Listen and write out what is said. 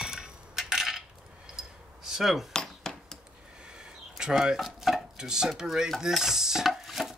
So, try to separate this.